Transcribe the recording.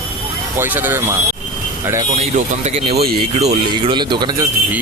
পয়সা দেবে মা। আর এখন এই দোকান থেকে নেবো এগরোল। এগরোলের দোকানে জাস্ট।